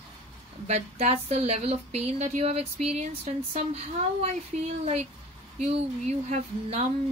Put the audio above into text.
But that's the level of pain that you have experienced, and somehow I feel like you have numbed.